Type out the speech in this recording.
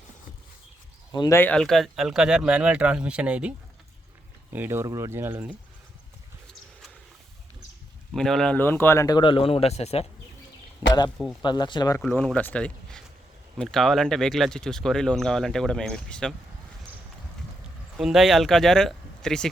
Hyundai Alcazar manual transmission ఇది. ఈ door కూడా ఒరిజినల్ ఉంది. మీరు ఏమైనా లోన్ కావాలంటే కూడా లోన్ కూడా వస్తుంది సార్. దాదాపు 10 లక్షల వరకు లోన్ కూడా వస్తుంది. మీరు కావాలంటే వెహికల్ వచ్చి చూసుకోరి. లోన్ కావాలంటే కూడా మేము ఇప్పిస్తాం. Hyundai Alcazar 3.